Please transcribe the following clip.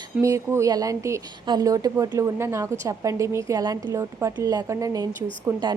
మీకు ఎలాంటి లోటుపోట్లు ఉన్నా నాకు చెప్పండి. మీకు ఎలాంటి లోటుపాట్లు లేకుండా నేను చూసుకుంటాను.